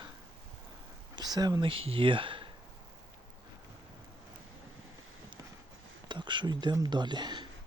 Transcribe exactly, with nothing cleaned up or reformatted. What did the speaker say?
Все в них є. Так що йдемо далі.